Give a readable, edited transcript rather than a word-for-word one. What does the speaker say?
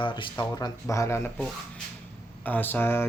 Restaurant. Bahala na po. Sa